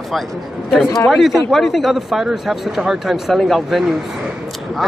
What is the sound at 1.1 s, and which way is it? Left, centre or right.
Speech, centre.